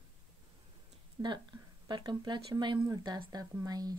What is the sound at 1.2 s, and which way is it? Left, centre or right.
Speech, right.